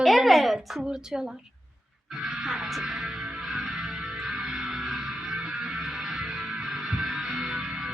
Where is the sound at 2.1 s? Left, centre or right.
Centre.